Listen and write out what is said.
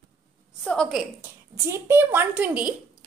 So okay, JP 120.